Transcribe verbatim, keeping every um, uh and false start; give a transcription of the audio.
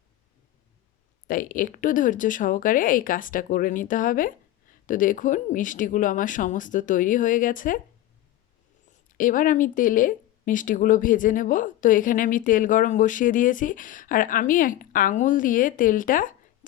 তাই একটু ধৈর্য সহকারে এই কাজটা করে নিতে হবে। তো দেখুন, মিষ্টিগুলো আমার সমস্ত তৈরি হয়ে গেছে। এবার আমি তেলে মিষ্টিগুলো ভেজে নেব। তো এখানে আমি তেল গরম বসিয়ে দিয়েছি, আর আমি আঙুল দিয়ে তেলটা